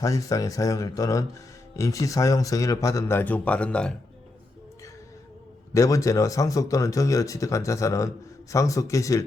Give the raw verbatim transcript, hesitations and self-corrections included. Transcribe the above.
사실상의 사용일 또는 임시사용 승인을 받은 날 중 빠른 날. 네 번째는 상속 또는 증여로 취득한 자산은 상속 개시일.